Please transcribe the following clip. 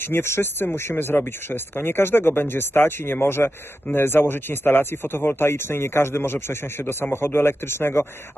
Nie wszyscy musimy zrobić wszystko. Nie każdego będzie stać i nie może założyć instalacji fotowoltaicznej, nie każdy może przesiąść się do samochodu elektrycznego.